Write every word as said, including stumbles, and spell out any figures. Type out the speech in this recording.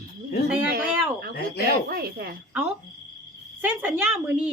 แตกแล้ว เอาคือแตกไว้แท้ เอาเซ็นสัญญามือนี้